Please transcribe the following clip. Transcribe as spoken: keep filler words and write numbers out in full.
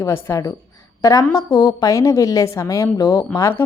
వస్తాడు. బ్రహ్మకు పైన వెళ్ళే సమయంలో మార్గం.